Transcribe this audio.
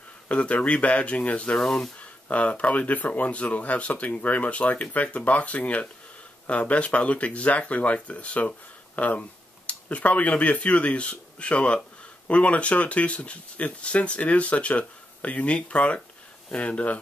or that they're rebadging as their own, probably different ones that'll have something very much like it. In fact, the boxing at Best Buy looked exactly like this. So there's probably going to be a few of these show up. We want to show it to you since it is such a unique product, and